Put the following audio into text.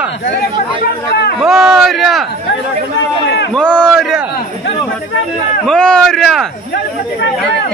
Morya Morya Morya.